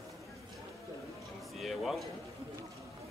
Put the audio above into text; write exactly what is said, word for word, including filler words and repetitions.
M C A wangu.